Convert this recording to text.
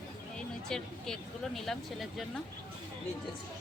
এই নিচের কেকগুলো নিলাম ছেলের জন্য।